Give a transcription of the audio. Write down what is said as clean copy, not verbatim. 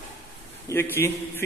E aqui